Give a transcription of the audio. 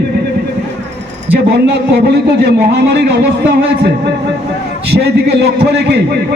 যে বন্যা কবলিত যে মহামারীর অবস্থা হয়েছে, সেই দিকে লক্ষ্য রেখেই।